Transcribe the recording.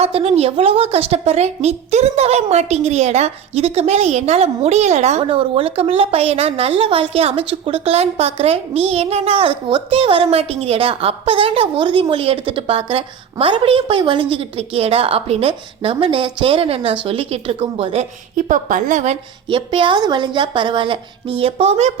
மாத்தணும்னு எவ்வளவோ கஷ்டப்படுறேன், நீ திருந்தவே மாட்டேங்கிறியேடா. இதுக்கு மேல என்னால முடியலடா. உன்னை ஒரு ஒழுக்கமில்ல பையனா நல்ல வாழ்க்கையை அமைச்சு கொடுக்கலான்னு பாக்குறேன், நீ என்னன்னா அதுக்கு ஒத்தே வர மாட்டேங்கிறியடா. அப்பதான்டா உறுதிமொழி எடுத்துட்டு பாக்குறேன், மறுபடியும் போய் வலிஞ்சுக்கிட்டு இருக்கியேடா அப்படின்னு நம்ம சேரன் அண்ணா சொல்லிக்கிட்டு இருக்கும் போது இப்ப பல்லவன் எப்பயாவது வலிஞ்சா பரவாயில்ல, நீ எப்பவுமே